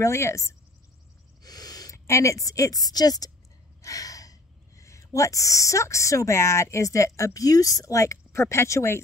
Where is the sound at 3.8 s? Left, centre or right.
Left.